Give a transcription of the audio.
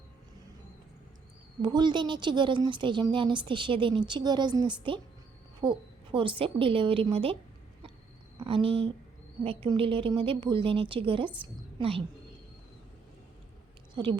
भूल देण्याची गरज नसते याच्यामध्ये, अनेस्थेशिया देण्याची गरज नसते फोरसेप डिलेवरीमध्ये आणि व्हॅक्यूम डिलेवरीमध्ये भूल देण्याची गरज नाही, सॉरी.